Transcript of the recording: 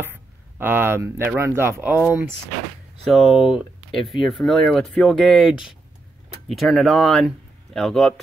That runs off ohms. So if you're familiar with fuel gauge, you turn it on, it'll go up.